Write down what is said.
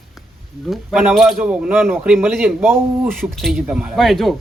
પણ હવે જો વહુને નોકરી મળી જાય ને, બહુ સુખ થઈ ગયું તમારે. ભાઈ જો.